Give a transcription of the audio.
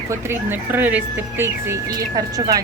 Потрібні прирісти птиці і харчування.